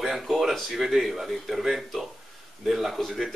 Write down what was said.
Ancora si vedeva l'intervento della cosiddetta